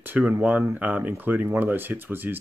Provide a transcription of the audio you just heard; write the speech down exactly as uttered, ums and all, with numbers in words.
two and one, um, including one of those hits was his